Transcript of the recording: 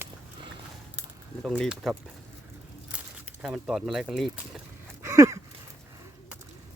ไม่ต้องรีบครับ ถ้ามันตอดมาอะไรก็รีบ